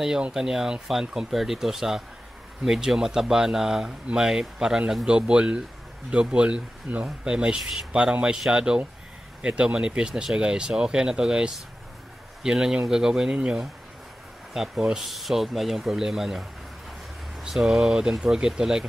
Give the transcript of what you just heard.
Yung kanyang font compare dito sa medyo mataba na may parang nag-double double, no? Parang may shadow. Ito manipis na siya, guys. So okay na to, guys. Yun lang yung gagawin ninyo. Tapos solve na yung problema nyo. So don't forget to like.